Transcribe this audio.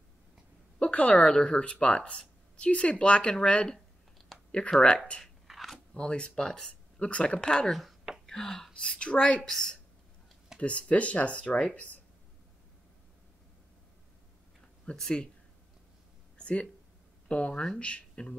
What color are her spots? Did you say black and red? You're correct. All these spots. Looks like a pattern. Stripes. This fish has stripes. Let's see. See it? Orange and